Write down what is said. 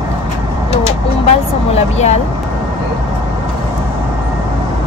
Luego un bálsamo labial.